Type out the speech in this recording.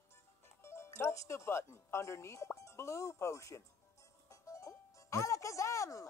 Touch the button underneath blue potion. Alakazam!